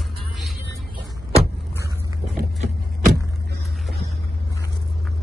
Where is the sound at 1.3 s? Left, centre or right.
Centre.